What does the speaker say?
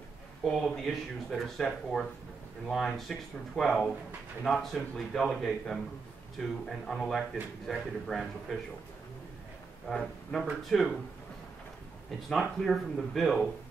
all of the issues that are set forth in lines 6 through 12 and not simply delegate them to an unelected executive branch official. Number two, it's not clear from the bill